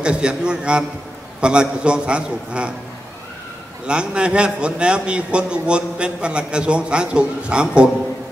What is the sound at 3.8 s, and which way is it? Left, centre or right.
A man's voice, centre.